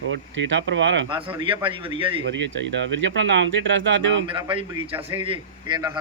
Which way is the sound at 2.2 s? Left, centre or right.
Right.